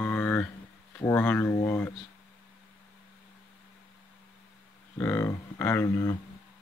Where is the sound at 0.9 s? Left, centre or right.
Centre.